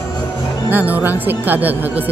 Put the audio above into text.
Nah, norang sekada hago.